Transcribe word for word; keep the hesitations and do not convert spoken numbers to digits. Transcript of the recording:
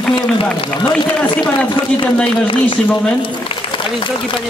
Dziękujemy bardzo. No i teraz chyba nadchodzi ten najważniejszy moment. A więc, drogi panie